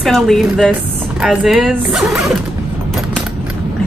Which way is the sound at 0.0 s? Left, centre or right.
Centre.